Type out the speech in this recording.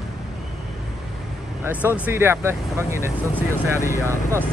Đấy, sơn si đẹp đây, các bác nhìn này, sơn si của xe thì rất là.